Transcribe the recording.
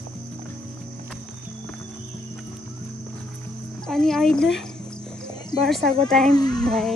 अनि अहिले वर्षाको टाइम।